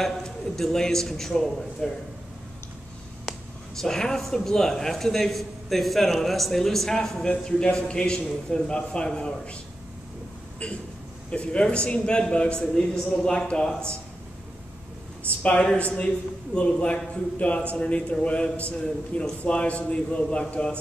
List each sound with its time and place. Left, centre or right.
0.0 s a man's voice: centre
3.8 s a man's voice: centre
7.2 s a man's voice: centre
11.2 s a man's voice: left
12.7 s a man's voice: centre
15.8 s a man's voice: left